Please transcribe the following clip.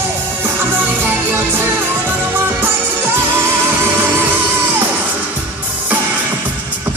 I'm gonna get you too. Another one bites the dust.